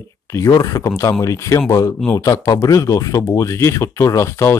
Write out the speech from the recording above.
Ёршиком там или чем бы, ну, так побрызгал, чтобы вот здесь вот тоже осталось.